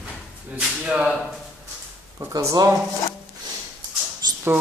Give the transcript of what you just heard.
То есть я показал, что